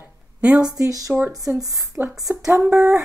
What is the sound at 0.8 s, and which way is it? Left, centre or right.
Speech, right.